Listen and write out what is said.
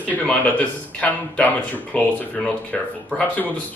Keep in mind that this can damage your clothes if you're not careful. Perhaps you want to